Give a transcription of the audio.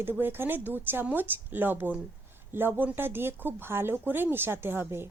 দেবো এখানে 2 চামচ লবণ। লবণটা দিয়ে খুব ভালো করে মিশাতে হবে।